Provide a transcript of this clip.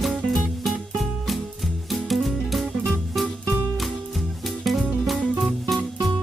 (no speech)